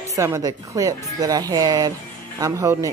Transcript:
Some of the clips that I had. I'm holding it.